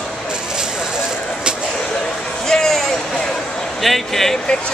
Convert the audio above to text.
Yay! Yay, Kate.